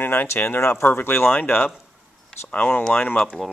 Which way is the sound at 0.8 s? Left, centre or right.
Left.